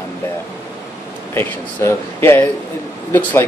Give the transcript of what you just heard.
and patience. So yeah, it looks like.